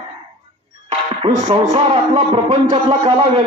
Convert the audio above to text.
म्हणून संसारातला, प्रपंचातला काला.